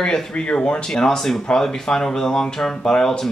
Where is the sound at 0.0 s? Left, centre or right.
Centre.